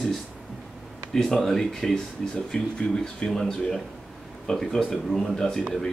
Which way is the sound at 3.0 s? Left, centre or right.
Centre.